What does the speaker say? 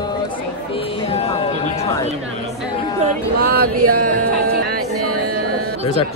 Sophia, Flavia, Agnes. There's our.